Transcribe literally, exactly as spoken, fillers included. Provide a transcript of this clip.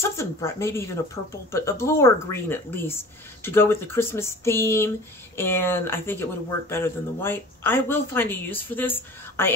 Something bright, maybe even a purple, but a blue or a green at least, to go with the Christmas theme. And I think it would work better than the white. I will find a use for this. I